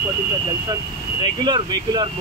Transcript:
Particular junction, regular vehicular.